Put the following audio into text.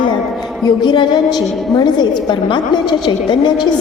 योगीराजांची म्हणजेच परमात्म्याच्या चैतन्याची.